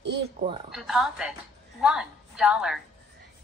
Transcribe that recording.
Equal. Deposit $1.